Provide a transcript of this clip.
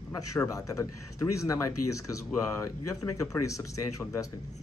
I'm not sure about that, but the reason that might be is because you have to make a pretty substantial investment.